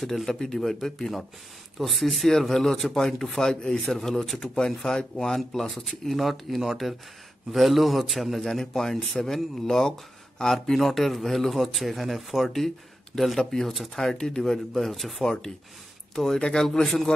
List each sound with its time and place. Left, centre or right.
0.0 s a man's voice: centre
14.9 s a man's voice: centre
16.5 s a man's voice: centre